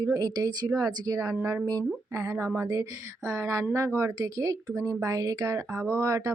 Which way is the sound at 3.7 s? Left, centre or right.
Right.